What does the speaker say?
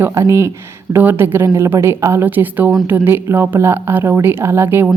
అని డోర్ దగ్గర నిలబడి ఆలోచిస్తూ ఉంటుంది. లోపల ఆ రౌడీ అలాగే.